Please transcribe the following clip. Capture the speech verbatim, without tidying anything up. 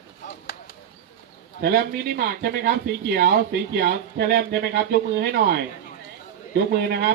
แชลมมินิมาร์ทใช่ไหมครับ สีเขียว สีเขียวแชลมใช่ไหมครับ ยกมือให้หน่อย ยกมือนะครับ